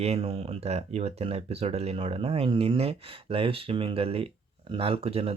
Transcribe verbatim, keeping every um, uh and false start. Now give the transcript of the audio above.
ಏನು ಅಂತ ಇವತ್ತಿನ ಎಪಿಸೋಡಲ್ಲಿ ನೋಡೋಣ. ಆ್ಯಂಡ್ ನಿನ್ನೆ ಲೈವ್ ಸ್ಟ್ರೀಮಿಂಗಲ್ಲಿ ನಾಲ್ಕು ಜನ.